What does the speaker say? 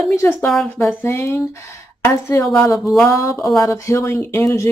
Let me just start off by saying I see a lot of love, a lot of healing energy.